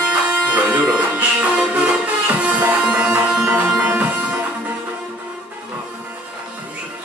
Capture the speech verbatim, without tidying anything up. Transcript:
Ралю Равиш, Ралю Равиш.